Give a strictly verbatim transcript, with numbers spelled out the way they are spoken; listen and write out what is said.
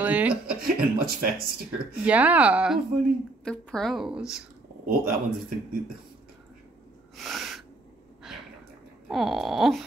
And much faster. Yeah. So funny. They're pros. Oh, that one's a thing. Oh.